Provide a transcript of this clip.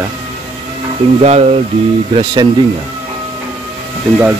Tinggal di grass sanding ya, tinggal.